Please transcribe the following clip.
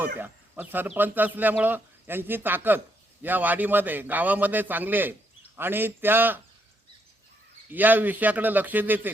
होत्या. मग सरपंच असल्यामुळं यांची ताकद या वाडीमध्ये, गावामध्ये चांगली आहे आणि त्या या विषयाकडे लक्ष देते.